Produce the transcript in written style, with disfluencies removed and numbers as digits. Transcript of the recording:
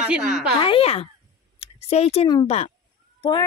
4500。係啊，4500。